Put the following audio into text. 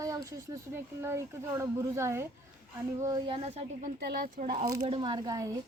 अवशेष नसून या किल्ला एकच एवढा बुरुज आहे आणि व येण्यासाठी पण त्याला थोडा अवघड मार्ग आहे.